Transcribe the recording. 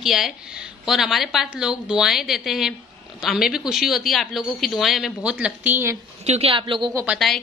किया है। और हमारे पास लोग दुआएं देते हैं तो हमें भी खुशी होती है। आप लोगों की दुआएं हमें बहुत लगती हैं, क्योंकि आप लोगों को पता है।